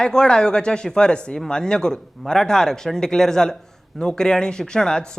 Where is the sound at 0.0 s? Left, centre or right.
Centre.